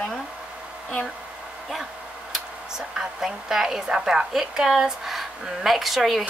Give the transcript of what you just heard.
And yeah, so I think that is about it, guys. Make sure you